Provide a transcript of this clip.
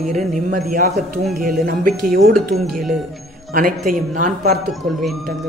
இரு, நிம்மதியாக தூங்கியலு, நம்பிக்கையோடு தூங்கியலு. அனைத்தையும் நான் பார்த்துக் கொள்வேன் தங்க.